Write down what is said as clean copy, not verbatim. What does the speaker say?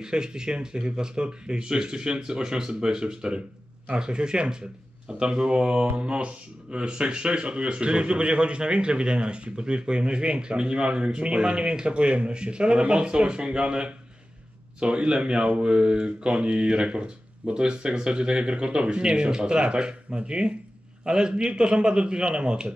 6000 chyba 100. 6824. A, 6800. A tam było no 6,6, a tu jest 6,8. Czyli tu będzie chodzić na większej wydajności, bo tu jest pojemność większa. Minimalnie większa pojemność. Minimalnie większa pojemność jest. Ale moce osiągane, co ile miał koni rekord? Bo to jest w zasadzie tak jak rekordowy silnik Nie wiem, trzeba patrzeć, sprawdź, tak? Maci. Ale to są bardzo zbliżone moce.